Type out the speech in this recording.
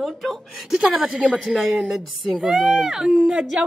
Titalaba tinyumba tinaye single room. Najja.